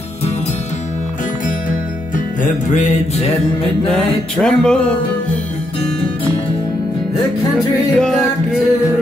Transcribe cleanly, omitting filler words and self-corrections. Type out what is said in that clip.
The bridge at midnight trembles. The country doctor.